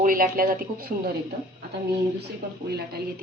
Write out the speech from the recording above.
पोळी लाटल्या जाते, खूप सुंदर येतं. आता मी दुसरी पण पोळी लाटायला घेते.